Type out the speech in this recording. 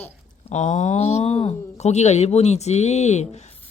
어, 일본. 거기가 일본이지.